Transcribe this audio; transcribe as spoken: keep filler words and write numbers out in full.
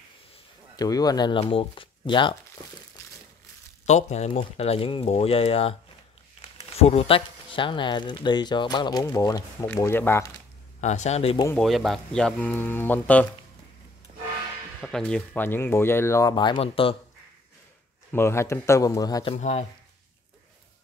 Chủ yếu anh em là mua giá tốt thì anh em mua. Đây là những bộ dây uh, Furutech, sáng nay đi cho các bác là bốn bộ này, một bộ dây bạc. À, sáng đi bốn bộ dây bạc da Monster rất là nhiều, và những bộ dây loa bãi Monster M hai chấm bốn và M hai chấm hai.